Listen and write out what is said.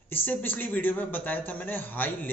इससे पिछली वीडियो में बताया था मैंने हाई।